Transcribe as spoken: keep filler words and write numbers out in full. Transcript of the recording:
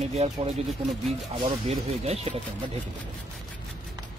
দেওয়ার পরে যদি কোনো বীজ আবারও বের হয়ে যায় সেটাকে আমরা ঢেকে দেবো।